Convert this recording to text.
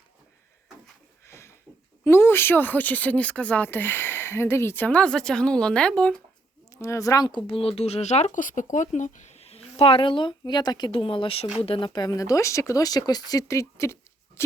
Ну, що хочу сьогодні сказати. Дивіться, в нас затягнуло небо. Зранку було дуже жарко, спекотно, парило. Я так і думала, що буде, напевне, дощик. Дощик ось ці три.